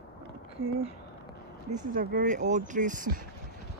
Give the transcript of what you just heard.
Okay, this is a very old tree.